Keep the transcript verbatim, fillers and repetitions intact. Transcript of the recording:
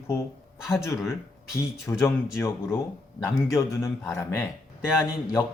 파주를 비조정지역으로 남겨두는 바람에 때 아닌 역.